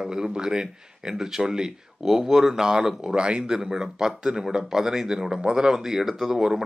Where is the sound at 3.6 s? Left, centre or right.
Centre.